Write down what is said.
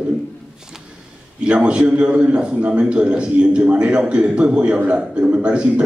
Y la moción de orden la fundamento de la siguiente manera, aunque después voy a hablar, pero me parece